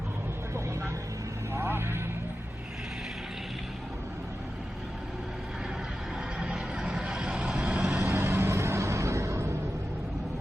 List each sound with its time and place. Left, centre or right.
1.5 s vehicle: right
6.4 s vehicle: centre
8.0 s vehicle: right